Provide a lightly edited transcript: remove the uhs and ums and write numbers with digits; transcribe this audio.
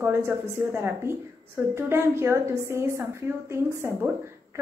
College of Physiotherapy. So today I am here to say some few things about